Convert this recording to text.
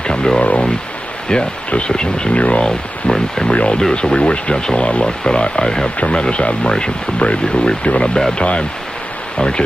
Come to our own decisions, and you all, and we all do. So we wish Jensen a lot of luck, but I have tremendous admiration for Brady, who we've given a bad time on occasion.